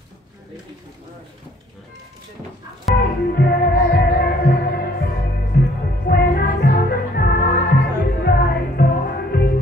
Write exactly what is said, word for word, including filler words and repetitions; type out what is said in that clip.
When I know the time is right for me.